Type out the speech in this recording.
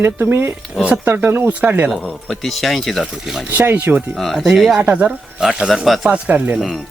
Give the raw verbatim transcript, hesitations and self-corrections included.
तुम्ही सत्तर टन ऊस काढलेला. हो हो पण ती शहाऐंशी जात होती माझी. शहाऐंशी होती. हा, आता हे आठ हजार आठ हजार पाच. पाच काढलेला. हम्म.